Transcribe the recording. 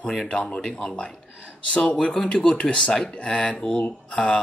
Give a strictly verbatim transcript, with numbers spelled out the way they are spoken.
when you're downloading online. So we're going to go to a site and we'll uh,